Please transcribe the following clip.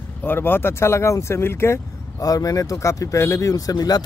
और बहुत अच्छा लगा उनसे मिलके। और मैंने तो काफ़ी पहले भी उनसे मिला था।